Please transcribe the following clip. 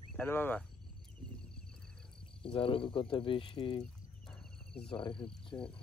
তাই না মামা? যার অভিজ্ঞতা বেশি যাই হচ্ছে।